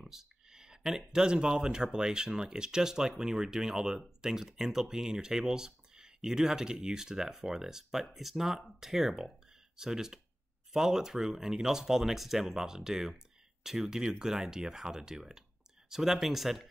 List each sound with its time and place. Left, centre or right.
0.0 s speech: centre